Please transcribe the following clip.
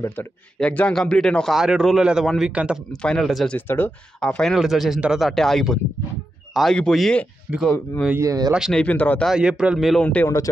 పెడతాడు. Exam complete అయిన ఒక 6-7 రోజులు లేదా 1 వీక్ అంతా ఫైనల్ రిజల్ట్స్ ఇస్తాడు. ఆ ఫైనల్ రిజల్ట్స్ చేసిన తర్వాత అట్టే ఆగిపోతుంది. ఆగిపోయి మీకు ఎలక్షన్ అయిపోయిన తర్వాత ఏప్రిల్ మేలో ఉంటే ఉండొచ్చు.